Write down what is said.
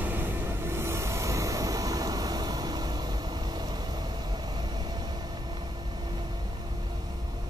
(no speech)